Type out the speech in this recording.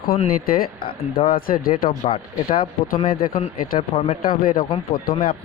এখন নিচে দেওয়া আছে date of birth. এটা প্রথমে দেখুন, এটার ফরম্যাটটা হবে এরকম। প্রথমে।